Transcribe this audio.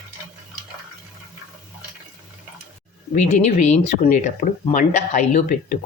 వీటిని వేయించుకునేటప్పుడు మంట హైలో.